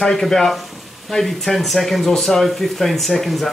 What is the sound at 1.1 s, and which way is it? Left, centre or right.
Speech, centre.